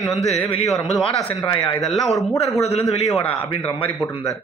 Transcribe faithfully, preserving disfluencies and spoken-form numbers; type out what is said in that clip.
வந்து வெளியே வரும்போது வாடா சென்றாயா, இதெல்லாம் ஒரு மூடர் கூடத்துலேருந்து வெளியே வாடா அப்படின்ற மாதிரி போட்டிருந்தார்.